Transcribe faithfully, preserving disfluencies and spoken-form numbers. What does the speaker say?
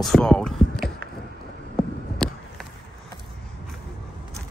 Fold.